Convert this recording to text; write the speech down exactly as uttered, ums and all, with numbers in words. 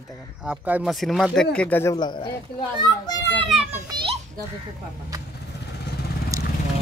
आपका मशीनमा देख के गजब लग रहा है। एक किलो।